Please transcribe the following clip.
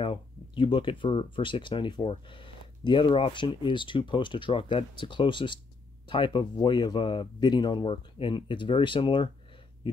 You book it for $694. The other option is to post a truck. That's the closest type of way of bidding on work, and it's very similar. You